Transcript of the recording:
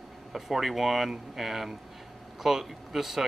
At 41, and this